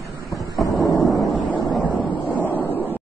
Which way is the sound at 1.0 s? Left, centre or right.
Centre.